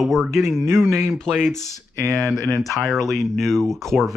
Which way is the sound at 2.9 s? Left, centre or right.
Centre.